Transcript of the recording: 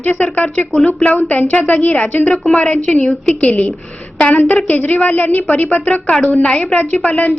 सरकारचे कुलूप लावून त्यांच्या जागी राजेंद्र कुमार यांची नियुक्ती केली. त्यानंतर केजरीवाल यांनी परिपत्रक काढून नायब राज्यपालांची.